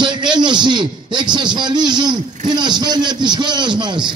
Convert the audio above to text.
Ένωση εξασφαλίζουν την ασφάλεια της χώρας μας.